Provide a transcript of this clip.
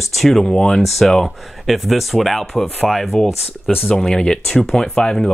2 to 1, so if this would output 5 volts, this is only going to get 2.5 into the